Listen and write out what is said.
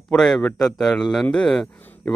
உப்புரை விட்டத்துலேருந்து.